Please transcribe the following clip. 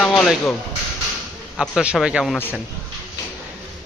আসসালামু আলাইকুম, আপনারা সবাই কেমন আছেন?